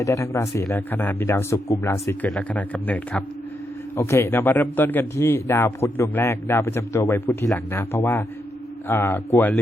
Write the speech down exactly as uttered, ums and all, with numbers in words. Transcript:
ได้ทั้งราศีและลัคนามีดาวศุกร์กลุ่มราศีเกิดลัคนากำเนิดครับ โอเคเรามาเริ่มต้นกันที่ดาวพุธดวงแรก ดาวประจำตัวไว้พุธทีหลังนะ เพราะว่า กลัว